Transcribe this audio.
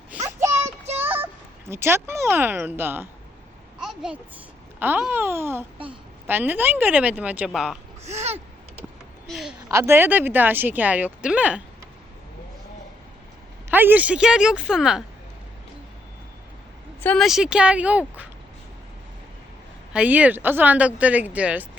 Uçak. Uçak mı var orada? Evet. Aa, ben neden göremedim acaba? Adaya da bir daha şeker yok, değil mi? Hayır, şeker yok sana. Sana şeker yok. Hayır, o zaman doktora gidiyoruz.